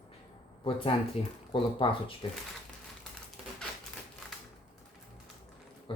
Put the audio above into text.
По центрі коло пасочки.